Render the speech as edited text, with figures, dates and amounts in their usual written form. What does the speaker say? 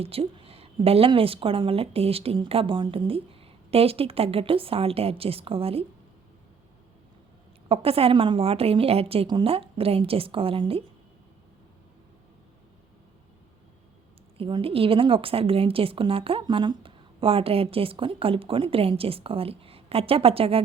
బెల్లం వేసుకోవడం వల్ల టేస్ట్ ఇంకా బాగుంటుంది. టేస్ట్కి తగ్గట్టు సాల్ట్ యాడ్ చేసుకోవాలి. ఒక్కసారి మనం వాటర్ ఏమి యాడ్ చేయకుండా గ్రైండ్ చేసుకోవాలండి. ఇదిగోండి, ఈ విధంగా ఒకసారి గ్రైండ్ చేసుకున్నాక మనం వాటర్ యాడ్ చేసుకొని కలుపుకొని గ్రైండ్ చేసుకోవాలి. కచ్చా పచ్చగా.